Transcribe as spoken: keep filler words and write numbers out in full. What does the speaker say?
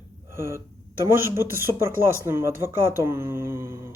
Е, Ти можеш бути суперкласним адвокатом.